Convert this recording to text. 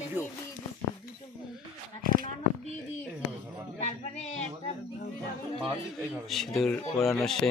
সিঁদুর পরানো।